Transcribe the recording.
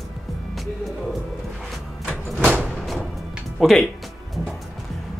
OK。